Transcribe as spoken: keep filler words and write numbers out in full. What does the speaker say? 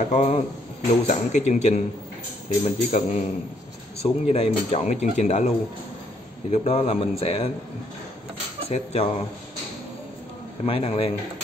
Có lưu sẵn cái chương trình thì mình chỉ cần xuống dưới đây mình chọn cái chương trình đã lưu, thì lúc đó là mình sẽ set cho cái máy đan len.